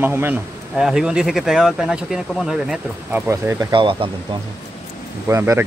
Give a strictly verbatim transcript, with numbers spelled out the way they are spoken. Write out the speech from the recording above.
Más o menos. Eh, según dice que pegado al penacho tiene como nueve metros. Ah, pues sí, hay pescado bastante entonces. Como pueden ver.